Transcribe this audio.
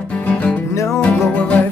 No lower.